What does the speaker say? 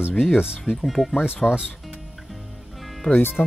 Vias, fica um pouco mais fácil. Para isso.